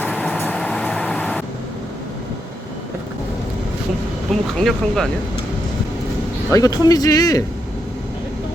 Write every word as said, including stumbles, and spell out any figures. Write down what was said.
너무, 너무 강력한 거 아니야? 아, 이거 톰이지.